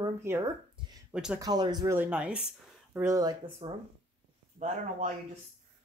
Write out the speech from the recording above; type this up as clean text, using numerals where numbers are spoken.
Room here, which the color is really nice. I really like this room, but I don't know why you just